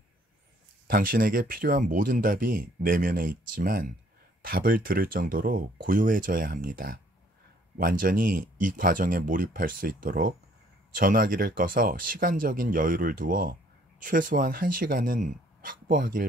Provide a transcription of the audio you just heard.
당신에게 필요한 모든 답이 내면에 있지만 답을 들을 정도로 고요해져야 합니다. 완전히 이 과정에 몰입할 수 있도록 전화기를 꺼서 시간적인 여유를 두어 최소한 1시간은 확보하길.